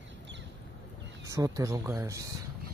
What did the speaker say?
Что ты ругаешься?